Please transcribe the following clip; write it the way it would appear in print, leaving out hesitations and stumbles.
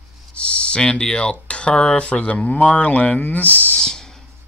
Sandy Alcantara for the Marlins.